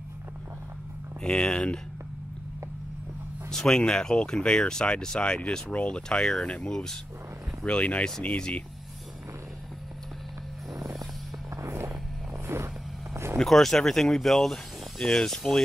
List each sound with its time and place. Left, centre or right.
1.2 s speech: centre
3.4 s speech: centre
7.6 s speech: left
11.5 s vehicle: right
13.1 s vehicle: right
13.4 s speech: centre